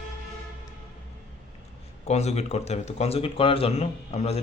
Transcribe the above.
Conjugate করতে হবে। তো কনজুগেট করার জন্য আমরা যে